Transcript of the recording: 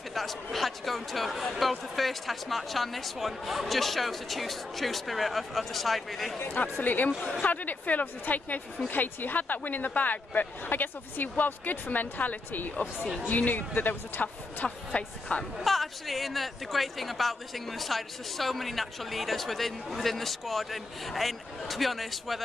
That's had to go into both the first test match and this one just shows the true spirit of the side, really. Absolutely. And how did it feel, obviously, taking over from Katie? You had that win in the bag, but I guess obviously, whilst good for mentality, obviously you knew that there was a tough, tough face to come. Oh, absolutely, and the great thing about this England side is there's so many natural leaders within the squad, and to be honest, whether